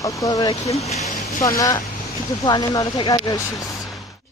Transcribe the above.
Okula bırakayım. Sonra kütüphanenin orada tekrar görüşürüz.